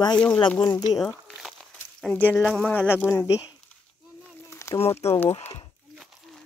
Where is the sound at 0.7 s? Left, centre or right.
Left.